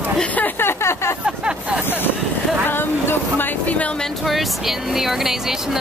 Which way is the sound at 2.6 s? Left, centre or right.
Left.